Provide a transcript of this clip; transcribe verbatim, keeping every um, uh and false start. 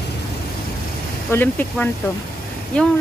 Olympic one to. Yung